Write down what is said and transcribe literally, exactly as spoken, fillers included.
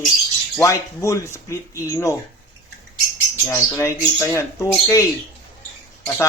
White Bull Split Ino. Yan, kung nakikita yan, two K. Kasama